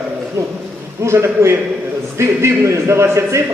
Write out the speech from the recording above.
Ну, дуже такої дивною здалася цифра.